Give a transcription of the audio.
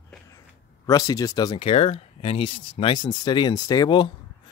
Rusty just doesn't care, and he's nice and steady and stable.